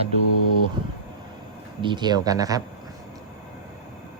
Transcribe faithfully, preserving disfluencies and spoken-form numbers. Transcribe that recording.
ดู detail กันนะครับ